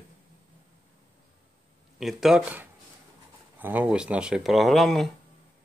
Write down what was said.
Итак, гвоздь нашей программы.